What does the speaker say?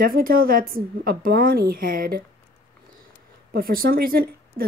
Definitely tell that's a Bonnie head. But for some reason, the